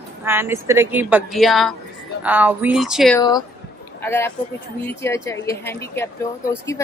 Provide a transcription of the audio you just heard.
And इस तरह की बग्गियाँ, व्हील चेयर, अगर आपको कुछ व्हील चेयर चाहिए, हैंडीकैप्ड हो तो उसकी।